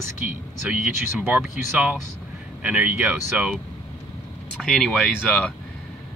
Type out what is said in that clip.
Mesquite. So you get you some barbecue sauce, and there you go. So anyways,